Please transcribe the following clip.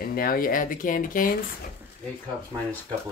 And now you add the candy canes? 8 cups minus a couple.